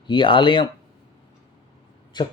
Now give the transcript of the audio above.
ఈ ఆలయం.